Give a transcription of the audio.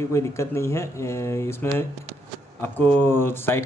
कोई दिक्कत नहीं है। इसमें आपको साइड।